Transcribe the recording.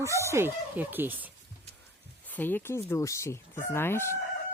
Дужчий якийсь. Це якийсь дужчий, ти знаєш?